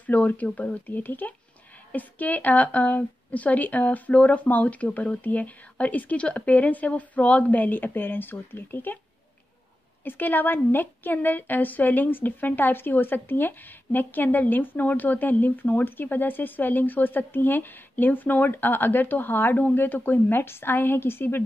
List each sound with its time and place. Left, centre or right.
0.0 s a woman's voice: centre
10.0 s a woman's voice: left